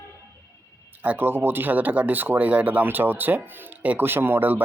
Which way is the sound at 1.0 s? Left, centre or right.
Right.